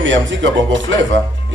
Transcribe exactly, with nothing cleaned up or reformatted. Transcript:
Ya mziki wa Bongo Flava.